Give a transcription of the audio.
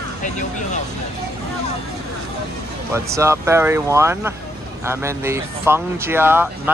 What's up, everyone? I'm in the Fengjia